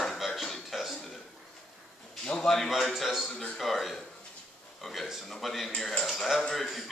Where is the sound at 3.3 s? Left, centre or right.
Centre.